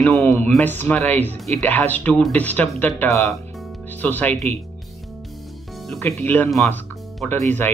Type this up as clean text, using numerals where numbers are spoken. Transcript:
Mesmerize. It has to disturb that society. Look at Elon Musk. What are his